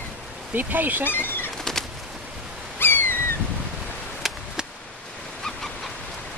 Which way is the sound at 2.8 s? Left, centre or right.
Left.